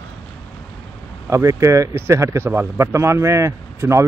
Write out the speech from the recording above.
अब एक इससे हट के सवाल, वर्तमान में चुनावी।